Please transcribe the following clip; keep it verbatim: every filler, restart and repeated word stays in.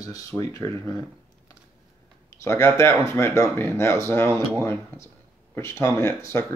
Is a sweet trader's map. So I got that one from that Dunk Den. That was the only one. Which Tommy that sucker.